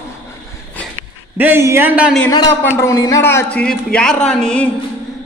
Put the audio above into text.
டேய் ஏன்டா நீ என்னடா பண்ற? உனக்கு என்னடா ஆச்சு? யார்ரா நீ?